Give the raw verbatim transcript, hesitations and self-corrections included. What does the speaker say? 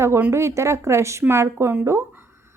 ತಗೊಂಡು ಈ ಥರ ಕ್ರಷ್ ಮಾಡಿಕೊಂಡು.